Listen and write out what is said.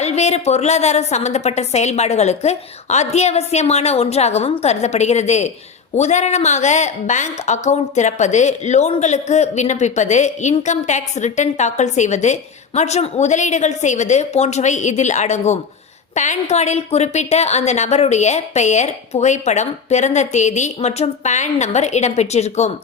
பல்வேறு பொருளாதார சம்பந்தப்பட்ட செயல்பாடுகளுக்கு அத்தியாவசியமான ஒன்றாகவும் கருதப்படுகிறது. உதாரணமாக பேங்க் அக்கவுண்ட் திறப்பது, லோன்களுக்கு விண்ணப்பிப்பது, income tax return தாக்கல் செய்வது மற்றும் முதலீடுகள் செய்வது போன்றவை இதில் அடங்கும். பேன் கார்டில் குறிப்பிட்ட அந்த நபருடைய பெயர், புகைப்படம், பிறந்த தேதி மற்றும் பேன் நம்பர் இடம்பெற்றிருக்கும்.